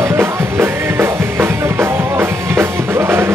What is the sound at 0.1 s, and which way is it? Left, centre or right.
Music, right.